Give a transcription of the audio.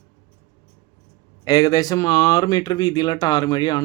ഏകദേശം 6 മീറ്റർ വീതിയുള്ള ടാറിങ് വഴിയാണ്.